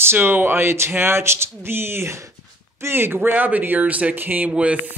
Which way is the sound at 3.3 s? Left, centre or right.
Right.